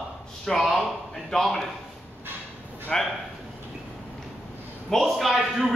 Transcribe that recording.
Strong and dominant. Okay? Most guys do.